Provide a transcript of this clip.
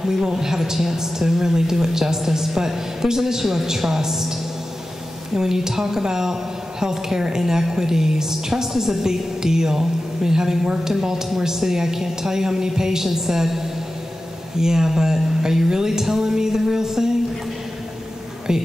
We won't have a chance to really do it justice, but there's an issue of trust. And when you talk about healthcare inequities, trust is a big deal. I mean, having worked in Baltimore City, I can't tell you how many patients said, yeah, but are you really telling me the real thing?